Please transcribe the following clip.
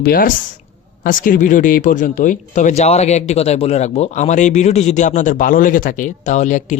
Viewers, আজকের ভিডিওটি এই পর্যন্তই। তবে যাওয়ার আগে একটি কথাই বলে রাখবো, আমার এই ভিডিওটি যদি আপনাদের ভালো লেগে থাকে তাহলে একটি